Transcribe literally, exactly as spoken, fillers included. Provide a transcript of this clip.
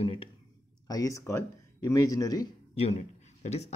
Unit. I is called imaginary unit. That is.